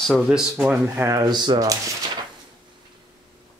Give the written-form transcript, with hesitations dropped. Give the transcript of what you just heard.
So this one has